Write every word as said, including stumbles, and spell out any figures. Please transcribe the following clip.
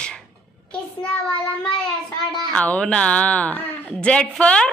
Krishna వాళ్ళమ్మ యశోద. అవునా? Z for?